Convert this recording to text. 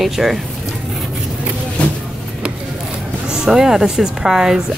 Nature. So yeah, this is Prize.